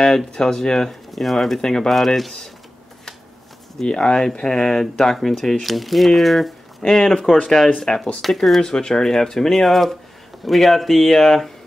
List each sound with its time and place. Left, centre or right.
0.3 s speech: centre
1.6 s speech: centre
1.9 s speech: centre
3.8 s speech: left
8.2 s speech: centre
8.5 s speech: left